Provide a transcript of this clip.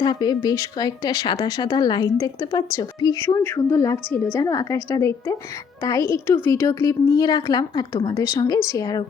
ধাপে বেশ কয়েকটা সাদা সাদা লাইন দেখতে পাচ্ছ, ভীষণ সুন্দর লাগছিল জানো আকাশটা দেখতে। তাই একটু ভিডিও ক্লিপ নিয়ে রাখলাম আর তোমাদের সঙ্গে শেয়ারও।